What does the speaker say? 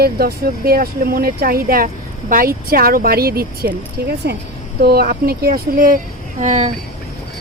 দর্শকদের আসলে মনের চাহিদা বা ইচ্ছে আরও বাড়িয়ে দিচ্ছেন, ঠিক আছে? তো আপনাকে আসলে।